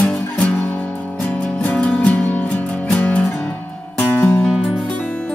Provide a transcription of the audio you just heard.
(no speech)